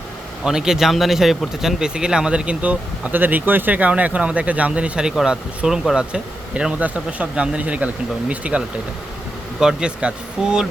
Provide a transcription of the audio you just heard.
অনেকে জামদানি শাড়ি পরতে চান, বেসিক্যালি আমাদের কিন্তু আপনাদের রিকোয়েস্টের কারণে এখন আমাদের একটা জামদানি শাড়ি করা শোরুম করা আছে। এটার মধ্যে আসলে আপনার সব জামদানি শাড়ি কালেকশন পাবেন। মিষ্টি কালারটা, এটা গর্জিয়াস কাজ, ফুল।